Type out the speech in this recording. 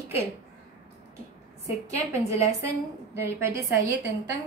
Nikel. Okay. Sekian penjelasan daripada saya tentang